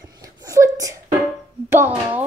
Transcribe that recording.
Football.